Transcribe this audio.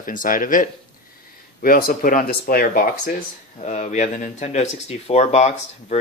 Inside of it. We also put on display our boxes. We have the Nintendo 64 box.